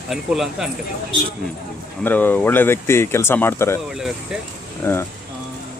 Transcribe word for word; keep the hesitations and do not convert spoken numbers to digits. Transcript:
ಅನುಕೂಲ ಅಂತ ಅನ್ಕೋತೀವಿ. ಹ್ಮ್. ಅಂದ್ರೆ ಒಳ್ಳೆ ವ್ಯಕ್ತಿ, ಕೆಲಸ ಮಾಡ್ತಾರೆ. ಒಳ್ಳೆ ವ್ಯಕ್ತಿ. ಹಾಂ. ಆ,